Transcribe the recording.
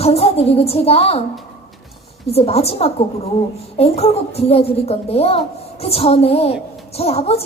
감사드리고 제가 이제 마지막 곡으로 앵콜곡 들려드릴 건데요. 그 전에 저희 아버지.